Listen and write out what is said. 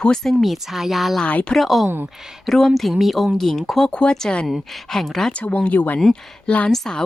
ผู้ซึ่งมีชายาหลายพระองค์ รวมถึงมีองค์หญิงขั้วขั้วเจินแห่งราชวงศ์หยวนหลานสาว